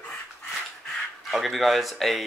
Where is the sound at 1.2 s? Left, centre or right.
Centre.